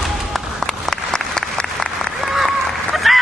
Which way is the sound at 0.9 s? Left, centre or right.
Centre.